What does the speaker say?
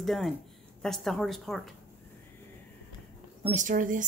Done. That's the hardest part. Let me stir this.